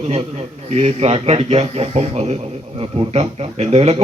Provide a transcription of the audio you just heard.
ഈ ട്രാക്ടർ അടിക്കുക, ഒപ്പം അത് പൂട്ടുക, എന്തെങ്കിലുമൊക്കെ.